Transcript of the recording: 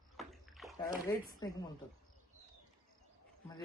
त्याला red snake म्हणतात. म्हणजे.